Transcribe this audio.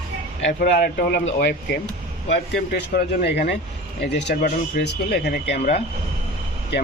এরপরে আরেকটা হলো আমাদের ওয়েব ক্যাম। Web ক্যাম টেস্ট করার জন্য এখানে এই যে start button press করলে এখানে ক্যামেরা।